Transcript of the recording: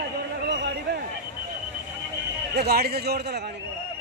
ये गाड़ी से जोर तो लगाने।